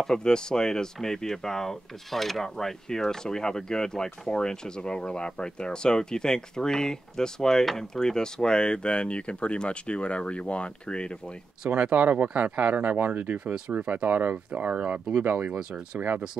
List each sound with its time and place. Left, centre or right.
0.0 s speech: centre
11.7 s speech: right
15.2 s speech: right
15.5 s speech: right